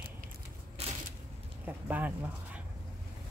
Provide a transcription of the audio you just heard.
กลับบ้านบ่ค่ะ